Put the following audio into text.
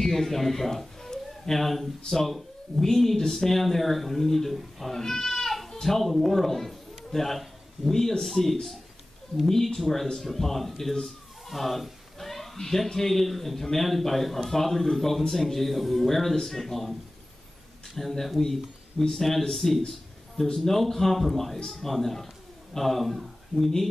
Appeals Democrat. And so we need to stand there and we need to tell the world that we as Sikhs need to wear this kirpan. It is dictated and commanded by our father Guru Gobind Singh Ji that we wear this kirpan and that we stand as Sikhs. There's no compromise on that. We need